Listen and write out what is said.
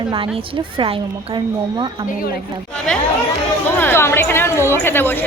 মা নিয়েছিল ফ্রাই মোমো, কারণ মোমো আমার লাভ। তো আমরা এখানে এখন মোমো খেতে বসে।